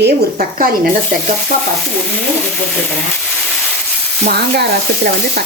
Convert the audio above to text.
ஒரு தக்காளி நல்லா செகப்பாக பார்த்து ஒன்றே ஒன்று போட்டுருக்கிறேன். மாங்காய் ரசத்தில் வந்து.